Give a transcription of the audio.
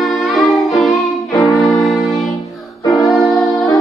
Silent night.